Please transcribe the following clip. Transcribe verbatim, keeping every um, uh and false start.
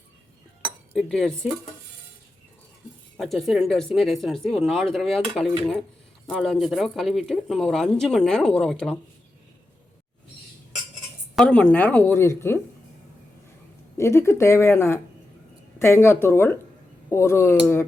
இட்லி அரிசி, பச்சரிசி, ரெண்டு அரிசியுமே ரேஷன் அரிசி. ஒரு நாலு தடவையாவது கழுவிடுங்க. நாலு அஞ்சு தடவை கழுவிட்டு நம்ம ஒரு அஞ்சு மணி நேரம் ஊற வைக்கலாம். ஆறு மணி நேரம் ஊறி இருக்குது. இதுக்கு தேவையான தேங்காய் துருவல் ஒரு.